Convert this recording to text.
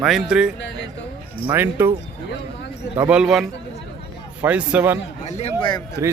93921157 3.